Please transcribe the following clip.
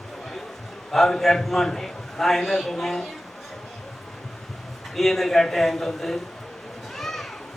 காது கேட்குமா? நான் என்ன சொன்னேன்? நீ என்ன கேட்ட என்கிட்ட வந்து?